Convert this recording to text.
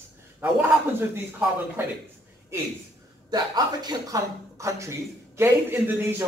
Now, what happens with these carbon credits is that other countries gave Indonesia